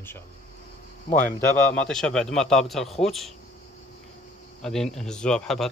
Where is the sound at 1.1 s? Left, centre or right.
Left.